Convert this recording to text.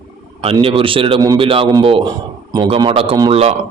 അന്യപുരുഷരുടെ മുമ്പിലാകുമ്പോൾ മുഖമടക്കമുള്ള